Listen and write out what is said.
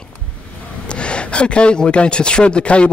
Okay, we're going to thread the cable.